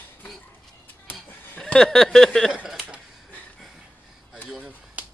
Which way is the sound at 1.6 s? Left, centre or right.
Centre.